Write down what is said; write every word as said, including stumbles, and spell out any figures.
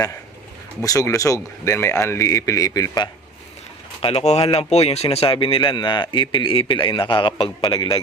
Busog-lusog, then may only ipil-ipil pa. Kalokohan lang po yung sinasabi nila na ipil-ipil ay nakakapagpalaglag.